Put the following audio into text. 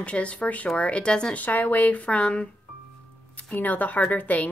For sure. It doesn't shy away from, you know, the harder things.